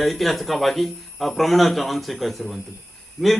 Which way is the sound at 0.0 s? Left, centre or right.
Centre.